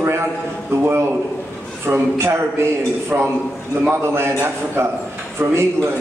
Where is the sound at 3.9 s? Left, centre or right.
Right.